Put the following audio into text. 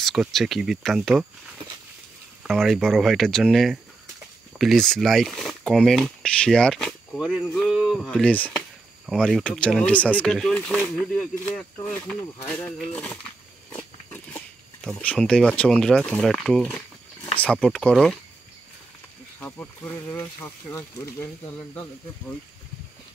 করছে কি বৃত্তান্ত। আমার এই বড় ভাইটার জন্যে please like, comment, share করেন গো। প্লিজ আমার ইউটিউব চ্যানেলটি সাবস্ক্রাইব। চলছে ভিডিও, কিন্তু একটা এখনো ভাইরাল হলো না। তো শুনতেই পাচ্ছ বন্ধুরা, তোমরা একটু সাপোর্ট করো, সাপোর্ট করে দেবেন, সাবস্ক্রাইব করবেন চ্যানেলটা যাতে।